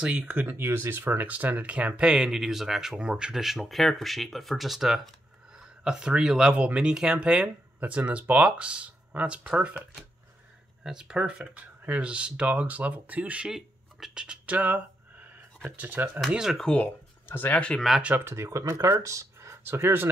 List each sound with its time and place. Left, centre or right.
0.0 s speech: centre
0.6 s speech: right
10.8 s speech: centre
16.3 s speech: centre
16.6 s speech: centre
17.6 s speech: centre
18.0 s speech: right
18.3 s speech: right